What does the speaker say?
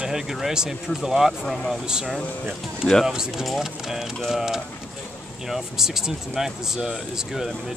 They had a good race. They improved a lot from Lucerne. Yeah. That was the goal. And, you know, from 16th to 9th is good. I mean, they